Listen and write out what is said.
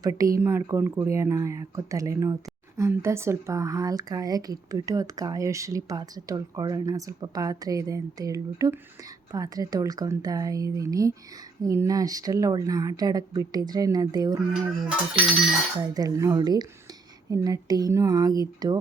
Tea ಮಾಡ್ಕೊಂಡು ಕುಡಿಯೋಣ, ಯಾಕೋ ತಲೆನೋವು ಅಂತ ಸ್ವಲ್ಪ ಹಾಲು ಕಾಯಕ್ಕೆ ಇಟ್ಬಿಟ್ಟು ಅದು ಕಾಯೋಷ್ಟರಲ್ಲಿ ಪಾತ್ರೆ ತೊಳ್ಕೊಳ್ಳೋಣ, ಸ್ವಲ್ಪ ಪಾತ್ರೆ ಇದೆ ಅಂತ ಹೇಳ್ಬಿಟ್ಟು ಪಾತ್ರೆ ತೊಳ್ಕೊತಾ ಇದ್ದೀನಿ. ಇನ್ನು ಅಷ್ಟರಲ್ಲಿ ಅವಳನ್ನ ಆಟ ಆಡೋಕ್ಕೆ ಬಿಟ್ಟಿದ್ರೆ ಇನ್ನು ದೇವ್ರ ಮನೆಗೆ ಹೋಗ್ಬಿಟ್ಟು ಏನು ಮಾಡ್ತಾ ಇದ್ದಾಳೆ ನೋಡಿ. ಇನ್ನು ಟೀನೂ ಆಗಿತ್ತು.